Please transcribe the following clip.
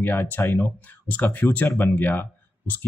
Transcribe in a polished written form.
गया, अच्छा उसका फ्यूचर बन गया, उसकी।